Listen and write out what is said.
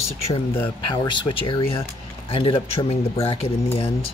To trim the power switch area. I ended up trimming the bracket in the end.